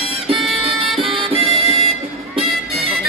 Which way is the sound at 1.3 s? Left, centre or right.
Right.